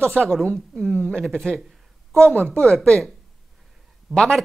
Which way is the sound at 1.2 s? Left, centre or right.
Centre.